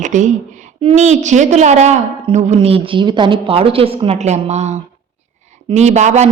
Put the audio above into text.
అయితే నీ చేతులారా నువ్వు నీ జీవితాన్ని పాడు చేసుకున్నట్లే అమ్మా. నీ బాబా.